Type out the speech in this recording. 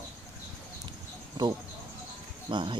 រូបបាទ។